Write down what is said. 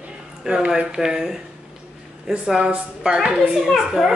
I like that. It's all sparkly and stuff.